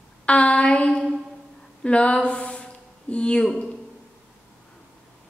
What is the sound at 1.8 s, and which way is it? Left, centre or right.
Speech, left.